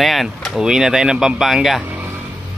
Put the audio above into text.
Ayan, uwi na tayo ng Pampanga.